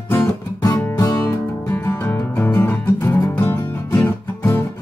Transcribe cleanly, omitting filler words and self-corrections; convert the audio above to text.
(no speech)